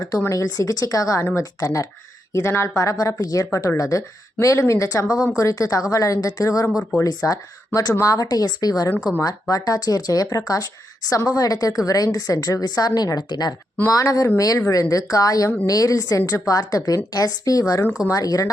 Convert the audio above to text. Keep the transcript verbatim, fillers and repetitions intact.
மருத்துவமனையில் சிகிச்சைக்காக அனுமதித்தனர். இதனால் பரபரப்பு ஏற்பட்டுள்ளது. மேலும் இந்த சம்பவம் குறித்து தகவல் அறிந்த திருவெறும்பூர் போலீசார் மற்றும் மாவட்ட எஸ்பி வருண்குமார், வட்டாட்சியர் ஜெயபிரகாஷ் சம்பவ இடத்திற்கு விரைந்து சென்று விசாரணை நடத்தினர். மாணவர் மேல் விழுந்து காயம் நேரில் சென்று பார்த்த பின் எஸ்பி வருண்குமார் இரண்டாம்.